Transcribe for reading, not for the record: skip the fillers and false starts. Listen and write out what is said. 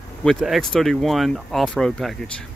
with the X31 off-road package.